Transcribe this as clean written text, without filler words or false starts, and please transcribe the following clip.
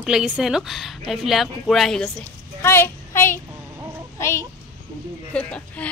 ভোক লাগিছে হেনো। এইফালে কুকুৰা আহি গৈছে। হাই হাই হাই।